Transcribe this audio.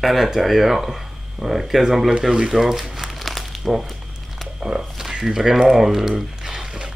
À l'intérieur, voilà, Casablanca Records. Bon, voilà, je suis vraiment.